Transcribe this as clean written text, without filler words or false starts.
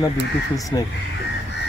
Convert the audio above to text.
Beautiful snake.